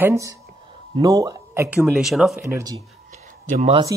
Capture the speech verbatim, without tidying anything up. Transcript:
Hence no accumulation of energy. जब मास ही।